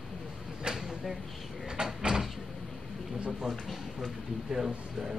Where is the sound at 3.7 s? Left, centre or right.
Centre.